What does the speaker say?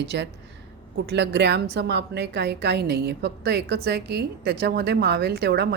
आहेत. कुठलं ग्रॅमचं माप नाही, काही काही नाही आहे. फक्त एकच आहे की त्याच्यामध्ये मावेल तेवढा.